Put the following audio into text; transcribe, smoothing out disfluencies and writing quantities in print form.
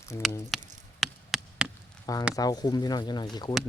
อันนี้วางเสาคุมพี่น้อง จักหน่อยสิขุด